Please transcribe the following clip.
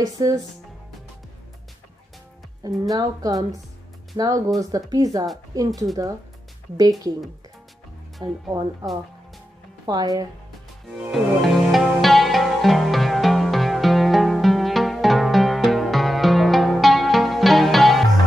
And now goes the pizza into the baking and on a fire oven.